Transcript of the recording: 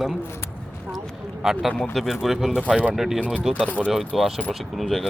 8টার মধ্যে বের করে ফেললে 500 ইয়েন হইতো, তারপরে হয়তো আশেপাশে কোনো জায়গা।